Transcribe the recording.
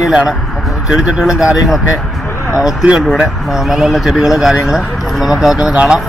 ാണ്. ചെടിച്ചട്ടികളും കാര്യങ്ങളൊക്കെ ഒത്തിരി ഉണ്ട് ഇവിടെ. നല്ല നല്ല ചെടികൾ കാര്യങ്ങൾ നമുക്കതൊക്കെ ഒന്ന് കാണാം.